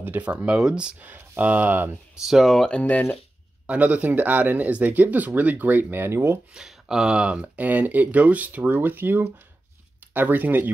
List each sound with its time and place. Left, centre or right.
0.0 s speech: right
1.4 s speech: right
2.2 s speech: centre
2.5 s speech: centre
2.8 s speech: left
3.6 s speech: right
6.5 s speech: centre; by 8.5 s right
8.5 s speech: right